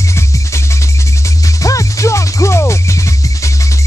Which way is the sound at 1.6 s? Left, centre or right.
Left.